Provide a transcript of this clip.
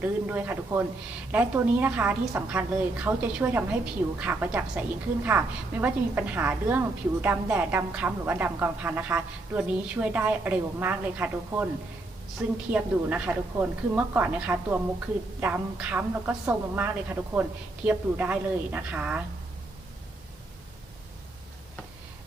ลื่นด้วยค่ะทุกคน และตัวนี้นะคะที่สำคัญเลยเขาจะช่วยทำให้ผิวขาวกระจ่างใสยิ่งขึ้นค่ะ ไม่ว่าจะมีปัญหาเรื่องผิวดำแดดดำคล้ำหรือว่าดำกรรมพันธุ์นะคะ ตัวนี้ช่วยได้เร็วมากเลยค่ะทุกคน ซึ่งเทียบดูนะคะทุกคน คือเมื่อก่อนนะคะ ตัวมุกคือดำคล้ำแล้วก็โทรมมากๆเลยค่ะทุกคน เทียบดูได้เลยนะคะ